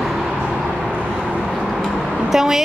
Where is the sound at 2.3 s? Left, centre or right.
Centre.